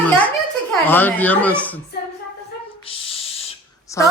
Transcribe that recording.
Gelmiyor tekerleme. Hayır diyemezsin. Sarımsaklasak Şşş.